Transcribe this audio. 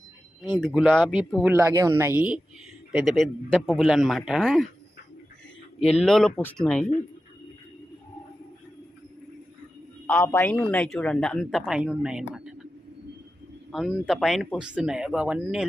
ఇది గులాబీ పువ్వుల్లాగే ఉన్నాయి, పెద్ద పెద్ద పువ్వులు అన్నమాట. ఎల్లోలో పూస్తున్నాయి. ఆ పైన ఉన్నాయి చూడండి, అంత పైన ఉన్నాయి అన్నమాట. అంత పైన పూస్తున్నాయి అవన్నీ.